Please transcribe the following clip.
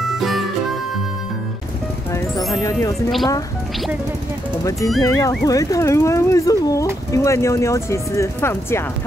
欢迎收看妞妞，我是妞妈。我们今天要回台湾，为什么？因为妞妞其实放假，她。